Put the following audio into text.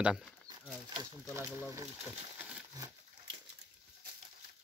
दाम। त्यो सुन्तलाको लगभग।